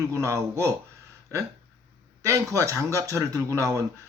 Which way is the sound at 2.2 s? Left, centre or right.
Right.